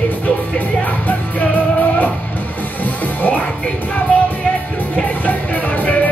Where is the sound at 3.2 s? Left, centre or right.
Left.